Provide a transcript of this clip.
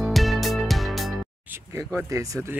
O que acontece? Eu tô